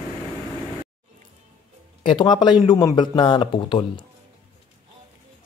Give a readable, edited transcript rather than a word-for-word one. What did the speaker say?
Ito nga pala yung lumang belt na naputol.